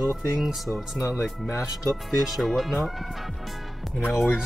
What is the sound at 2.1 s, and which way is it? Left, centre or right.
Speech, centre.